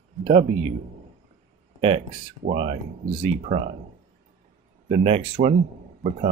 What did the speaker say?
W, X, Y, Z prime. The next one becomes